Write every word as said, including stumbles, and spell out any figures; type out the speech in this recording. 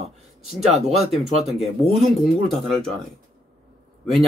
진짜 노가다 때문에 좋았던 게 모든 공구를 다 다룰 줄 알아요. 왜냐?